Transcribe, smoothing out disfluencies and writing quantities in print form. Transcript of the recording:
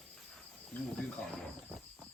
มึงบ่กินข้าวบ่?